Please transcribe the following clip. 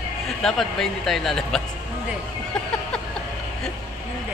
Dapat ba hindi tayo lalabas? Hindi. Hindi.